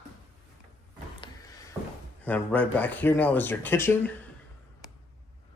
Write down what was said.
And then right back here now is your kitchen.